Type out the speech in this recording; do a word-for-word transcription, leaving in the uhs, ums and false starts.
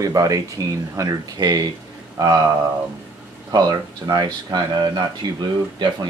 About eighteen hundred K um, color. It's a nice kind of not too blue, definitely.